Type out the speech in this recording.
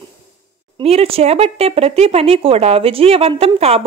మీరు చేపట్టే ప్రతి పని కూడా విజయవంతం.